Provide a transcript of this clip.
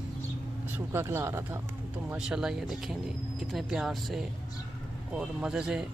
सूखा खिला रहा था। तो माशाल्लाह ये देखें जी कितने प्यार से और मज़े से।